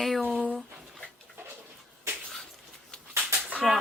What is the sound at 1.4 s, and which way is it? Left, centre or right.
Bird, right.